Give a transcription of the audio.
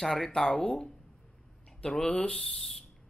Cari tahu, terus.